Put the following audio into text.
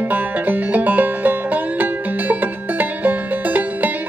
(no speech)